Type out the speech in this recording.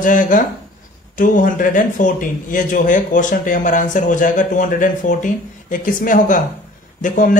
जाएगा 214। ये जो है क्वोशंट, ये हमारा आंसर हो जाएगा 214। ये किस में होगा, देखो हमने।